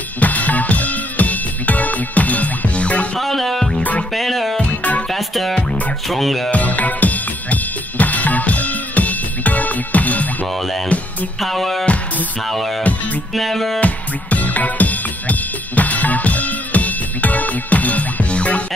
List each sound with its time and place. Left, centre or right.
0.2 s music: left
3.2 s music: centre
5.5 s music: left
6.0 s music: centre
6.5 s drum kit: left
10.9 s music: left
11.4 s music: centre
13.7 s drum kit: left